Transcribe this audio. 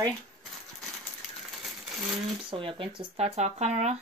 So we are going to start our camera.